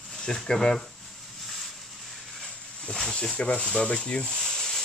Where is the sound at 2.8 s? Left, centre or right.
Centre.